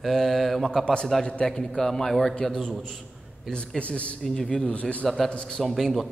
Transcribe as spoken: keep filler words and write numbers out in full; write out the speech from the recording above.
é, uma capacidade técnica maior que a dos outros. Eles, esses indivíduos, esses atletas que são bem dotados,